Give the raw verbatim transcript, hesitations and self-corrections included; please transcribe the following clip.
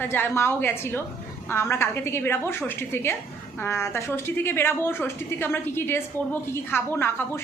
তা যা মাও গেছিলো। আমরা কালকে থেকে বেরাবো ষষ্ঠী থেকে। তা ষষ্ঠী থেকে বেরাবো, ষষ্ঠী থেকে আমরা কী কী ড্রেস পরবো, কী কী খাবো না খাবো।